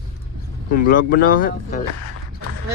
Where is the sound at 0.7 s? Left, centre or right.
Left.